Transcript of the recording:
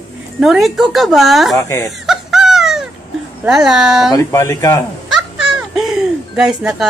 Noriko ka ba? Bakit? Wala lang. Balik-balik ka. Guys, naka